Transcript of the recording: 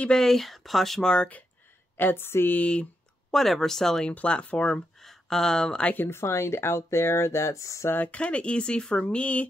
eBay, Poshmark, Etsy, whatever selling platform I can find out there that's kind of easy for me.